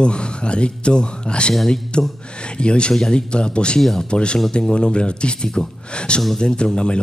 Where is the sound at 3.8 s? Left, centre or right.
Centre.